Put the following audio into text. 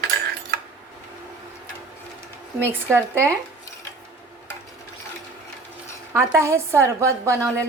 Mix करते. आता हे सरबत बनवलेलं.